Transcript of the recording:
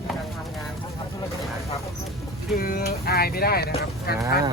การทำงานทำธุรกิจนะครับ คืออายไม่ได้นะครับ การค้า